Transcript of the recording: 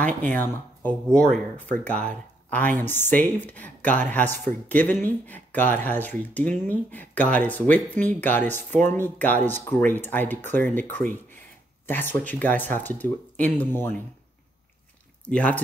I am a warrior for God. I am saved. God has forgiven me. God has redeemed me. God is with me. God is for me. God is great. I declare and decree. That's what you guys have to do in the morning. You have to